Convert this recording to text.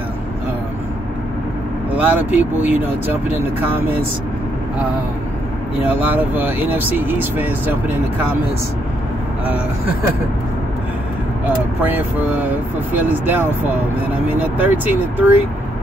A lot of people, you know, jumping in the comments. You know, a lot of NFC East fans jumping in the comments, praying for Philly's downfall, man. I mean, they're 13-3.